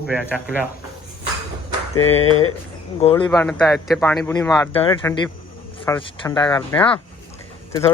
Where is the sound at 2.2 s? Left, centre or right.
Left.